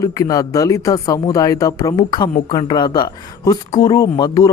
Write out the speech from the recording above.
ತಾಲೂಕಿನ ದಲಿತ ಸಮುದಾಯದ ಪ್ರಮುಖ ಮುಖಂಡರಾದ ಹುಸ್ಕೂರು ಮದ್ದೂರ.